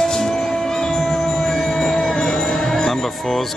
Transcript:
Number 4's